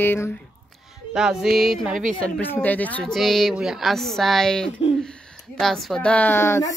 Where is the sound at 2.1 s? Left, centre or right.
Centre.